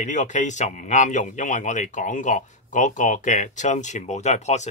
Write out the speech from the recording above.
呢個 case 就唔啱用，因為我哋講過嗰個嘅 term 全部都係 positive。